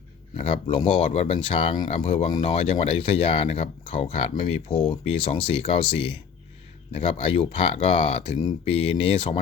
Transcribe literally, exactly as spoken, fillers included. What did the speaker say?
นะครับหลวงพ่อออดวัดบัญช้างอำเภอวังน้อยจังหวัดอยุธยานะครับ เขาขาดไม่มีโพปี สองสี่เก้าสี่ นะครับอายุพระก็ถึงปีนี้